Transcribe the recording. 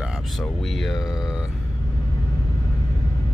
So we.